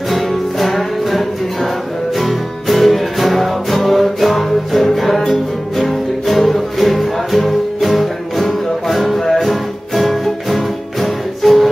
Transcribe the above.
แสงนั้นที่หาเมื่อดาวโคจรมาเจอกัน จะคู่กับเพียงพัน กันหมุนก็พันแปร